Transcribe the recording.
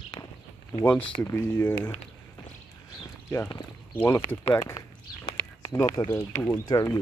Wants to be, yeah, one of the pack. It's not that a Bull Terrier